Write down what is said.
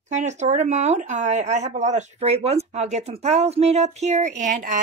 Kind of sort them out. I have a lot of straight ones. I'll get some piles made up here, and I